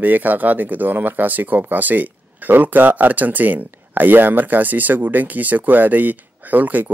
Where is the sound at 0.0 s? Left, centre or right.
Right.